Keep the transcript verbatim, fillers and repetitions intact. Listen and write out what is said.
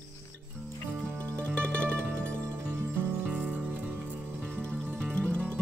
(no speech)